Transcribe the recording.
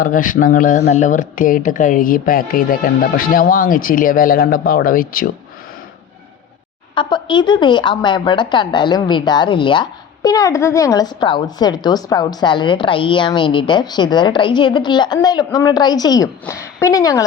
കഷ്ണങ്ങൾ നല്ല വൃത്തിയായിട്ട് കഴുകി പാക്ക് ചെയ്തൊക്കെ ഉണ്ട്. പക്ഷെ ഞാൻ വാങ്ങിച്ചില്ല, വില കണ്ടപ്പോൾ അവിടെ വെച്ചു. അപ്പോൾ ഇത് ദേ അമ്മ എവിടെ കണ്ടാലും വിടാറില്ല. പിന്നെ അടുത്തത് ഞങ്ങൾ സ്പ്രൗട്ട്സ് എടുത്തു. Sprout salad try ചെയ്യാൻ വേണ്ടിയിട്ട്. പക്ഷെ ഇതുവരെ ട്രൈ ചെയ്തിട്ടില്ല, എന്തായാലും നമ്മൾ ട്രൈ ചെയ്യും. പിന്നെ ഞങ്ങൾ